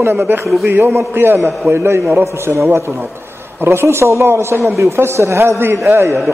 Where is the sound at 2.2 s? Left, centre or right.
Right.